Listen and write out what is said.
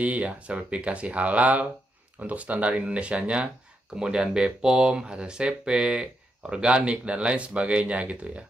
Ya, sertifikasi halal untuk standar Indonesianya, kemudian BPOM, HACCP, organik dan lain sebagainya gitu ya.